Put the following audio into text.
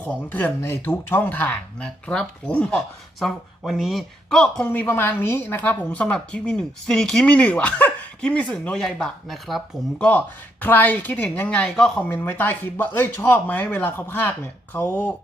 ของเถื่อนในทุกช่องทางนะครับผมก็สำหรับวันนี้ก็คงมีประมาณนี้นะครับผมสำหรับคิมินุซีคิมินุวะ คิมิสึโนะยายบะนะครับผมก็ใครคิดเห็นยังไงก็คอมเมนต์ไว้ใต้คลิปว่าเอ้ยชอบไหมเวลาเขาพากย์เนี่ยเขา